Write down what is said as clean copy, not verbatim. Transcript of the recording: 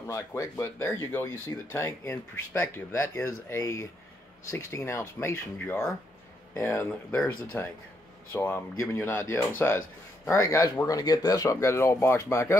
Right quick, but there you go. You see the tank in perspective. That is a 16-ounce mason jar, and there's the tank. So I'm giving you an idea on size. All right, guys, we're going to get this. I've got it all boxed back up.